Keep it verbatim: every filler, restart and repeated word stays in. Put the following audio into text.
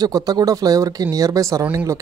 Kothaguda ఫ్లైఓవర్కి near by surrounding.